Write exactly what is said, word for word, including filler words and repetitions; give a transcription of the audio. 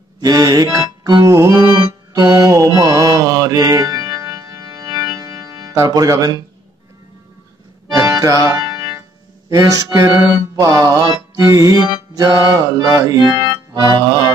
একটু তোমারে। তারপরে গাবেন একটা এশকের বাতি জ্বালাই।